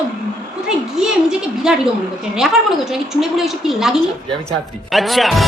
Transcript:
কোথায় গিয়ে নিজেকে বিরাট হিরো মনে করছে, র্যাপার মনে করছো নাকি? চুলে ফুলে ওইসব কি লাগিয়ে? আমি ছাত্রী। আচ্ছা।